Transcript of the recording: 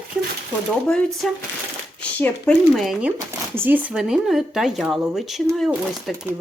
Подобаються. Ще пельмені зі свининою та яловичиною. Ось такий.